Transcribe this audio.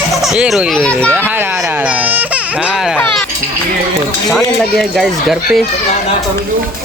એ રોઈ રોઈ રોઈ, હાર હાર હાર હાર હાર. तो जाने लगे हैं गाइस घर पे।